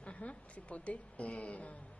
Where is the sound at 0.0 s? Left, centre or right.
Left.